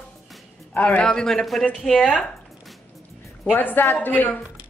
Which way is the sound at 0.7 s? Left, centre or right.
Left.